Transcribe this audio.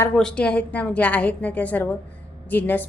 गोष्टी आहेत ना, म्हणजे आहेत ना त्या सर्व जिन्नस.